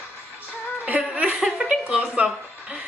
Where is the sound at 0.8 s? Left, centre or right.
Right.